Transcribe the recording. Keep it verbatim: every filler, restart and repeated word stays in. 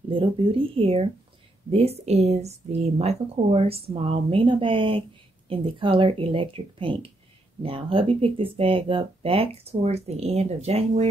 Little beauty here. This is the Michael Kors Small Mina bag in the color Electric Pink. Now, hubby picked this bag up back towards the end of January.